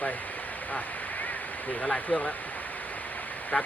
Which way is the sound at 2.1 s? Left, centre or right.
Centre.